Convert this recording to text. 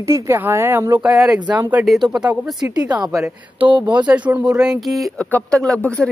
City कहाँ है हम लोग का यार, एग्जाम का डे तो पता होगा पर सिटी कहाँ पर है। तो बहुत सारे स्टूडेंट बोल रहे हैं कि कब तक लगभग सर।